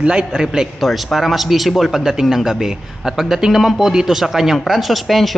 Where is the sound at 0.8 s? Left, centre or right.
Centre.